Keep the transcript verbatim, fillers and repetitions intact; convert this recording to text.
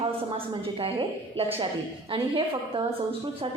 समास म्हणजे काय हे लक्षात येईल. आणि हे फक्त संस्कृतसाठी.